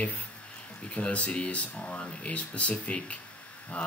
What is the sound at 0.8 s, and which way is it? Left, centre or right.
Speech, left.